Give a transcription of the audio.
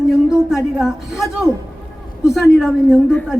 영도 다리가 아주 부산이라면 영도다리.